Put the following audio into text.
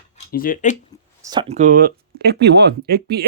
이제 액비 1, 액비.